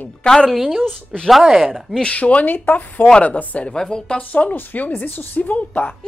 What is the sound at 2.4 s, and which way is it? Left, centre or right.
Speech, left.